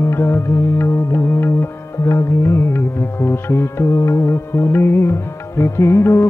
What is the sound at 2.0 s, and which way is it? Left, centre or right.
Music, left.